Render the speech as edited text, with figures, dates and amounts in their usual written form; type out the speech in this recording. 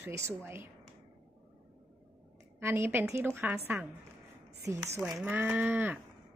สวยๆ อันนี้เป็นที่ลูกค้าสั่ง สีสวยมาก